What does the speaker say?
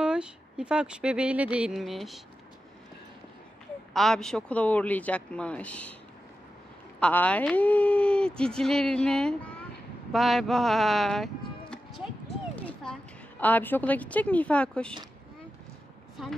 Hifa kuş bebeğiyle de inmiş. Abiş okula uğurlayacakmış. Ay cicilerini. Bay bay. Çekti Hifa. Abiş okula gidecek mi Hifa kuş? Sen.